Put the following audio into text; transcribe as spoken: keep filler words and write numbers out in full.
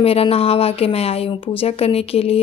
मेरा नहा के मैं आई हूँ पूजा करने के लिए।